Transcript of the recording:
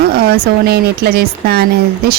So నేను ఎట్లా చేస్తా అనేది.